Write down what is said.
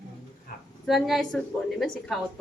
ครับ ส่วนใหญ่สุดบนนี่มันสิเข้า